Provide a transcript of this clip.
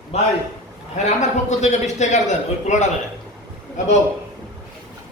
ভাই, হ্যাঁ, আমার পক্ষ থেকে 20 টাকার দেন ওই পোলাটারে। এবং।